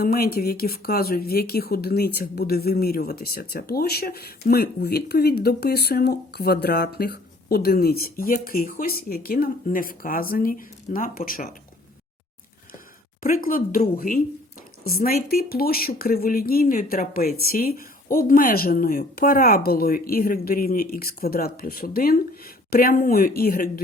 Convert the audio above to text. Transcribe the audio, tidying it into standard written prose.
Елементів, які вказують, в яких одиницях буде вимірюватися ця площа, ми у відповідь дописуємо квадратних одиниць якихось, які нам не вказані на початку. Приклад другий. Знайти площу криволінійної трапеції, обмеженою параболою y дорівнює х квадрат плюс 1, прямою y.